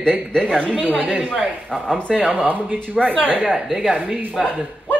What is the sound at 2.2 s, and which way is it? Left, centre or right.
Speech, right.